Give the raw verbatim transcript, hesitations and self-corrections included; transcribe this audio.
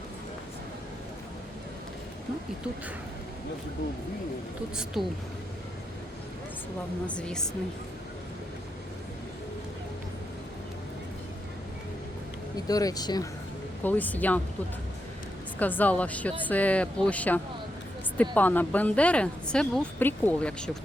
Ну і тут, тут стул славнозвісний. І, до речі, колись я тут сказала, що це площа Степана Бандери. Це був прикол, якщо.